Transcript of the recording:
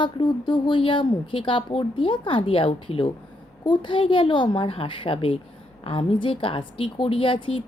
বাকরুদ্ধ হইয়া মুখে কাপড় দিয়া কাঁদিয়া উঠিল। কোথায় গেল আমার হাস্যাবেগ? আমি যে কাজটি করিয়াছি।